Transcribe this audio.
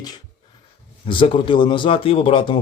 Закрутили назад і в обратному.